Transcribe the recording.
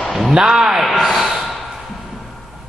Nice.